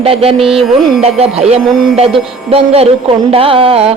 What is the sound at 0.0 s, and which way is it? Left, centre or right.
Music, right.